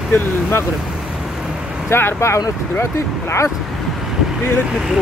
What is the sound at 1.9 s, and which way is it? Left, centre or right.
Speech, left.